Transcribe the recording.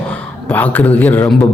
பார்க்குறதுக்கே ரொம்ப.